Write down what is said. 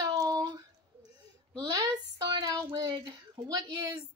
So let's start out with what is